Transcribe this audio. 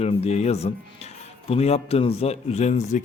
Diye yazın. Bunu yaptığınızda üzerinizdeki